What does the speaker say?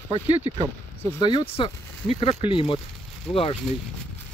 Пакетиком создается микроклимат влажный.